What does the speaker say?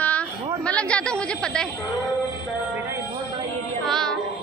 हाँ मतलब जहाँ तक मुझे पता है। हाँ।